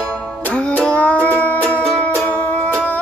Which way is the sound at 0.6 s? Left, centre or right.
Centre.